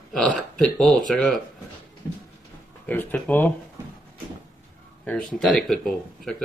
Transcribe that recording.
Pitbull, check it out. There's Pitbull. There's synthetic Pitbull. Check that.